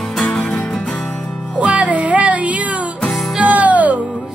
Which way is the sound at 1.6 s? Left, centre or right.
Right.